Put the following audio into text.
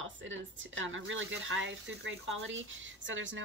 It is a really good high food grade quality, so there's no